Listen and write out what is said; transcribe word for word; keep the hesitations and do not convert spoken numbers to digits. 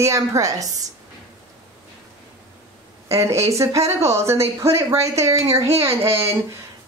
The Empress and Ace of Pentacles, and they put it right there in your hand, and